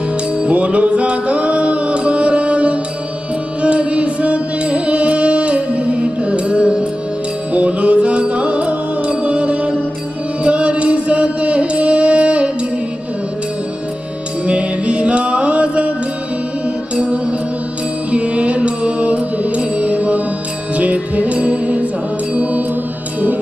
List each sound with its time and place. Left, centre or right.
0.4 s music: right
14.4 s music: right
16.9 s music: right
22.3 s mantra: right